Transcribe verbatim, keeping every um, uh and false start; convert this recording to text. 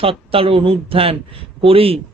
সত্তার অনুধ্যান করেই।